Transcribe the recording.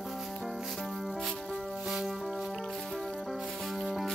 (no speech)